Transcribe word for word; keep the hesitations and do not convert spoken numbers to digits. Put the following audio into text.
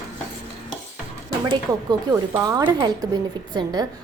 നമ്മുടെ ഈ കൊക്കോയ്ക്ക് ഒരുപാട് ഹെൽത്ത് ബെനിഫിറ്റ്സ് ഉണ്ട്.